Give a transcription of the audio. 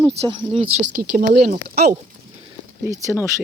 Дивіться, скільки малинок. Ау! Дивіться, ноші.